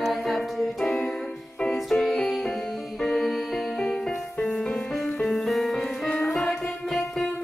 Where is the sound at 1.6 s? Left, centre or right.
Centre.